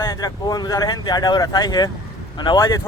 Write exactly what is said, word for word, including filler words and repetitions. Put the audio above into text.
જરાક પવન વધારે છે ને તે આડાવરા થાય છે અને અવાજે.